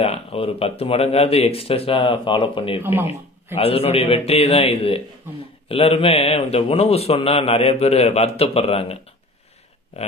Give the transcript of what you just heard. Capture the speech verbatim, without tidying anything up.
ஒரு பத்து மடங்காவது எக்ஸ்ட்ரஸாக ஃபாலோ பண்ணியிருப்பீங்க. அதனுடைய வெற்றி தான் இது. எல்லாருமே இந்த உணவு சொன்னால் நிறைய பேர் வருத்தப்படுறாங்க.